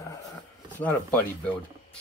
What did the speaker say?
It's not a buddy build.